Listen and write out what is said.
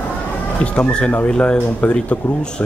Estamos en la vela de Don Pedrito Cruz.